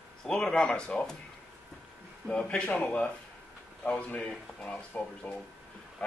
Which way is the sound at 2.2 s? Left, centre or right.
Centre.